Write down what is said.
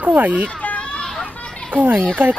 怖い？怖い。これ。